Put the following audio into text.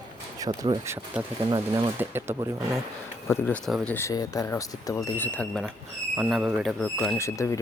শত্রু এক সপ্তাহ থেকে 9 দিনের মধ্যে এত পরিমাণে ক্ষতিগ্রস্ত হবে যে সে তার অস্তিত্ব বলতে কিছু থাকবে না। অন্যায়ভাবে এটা প্রয়োগ করা নিষিদ্ধ।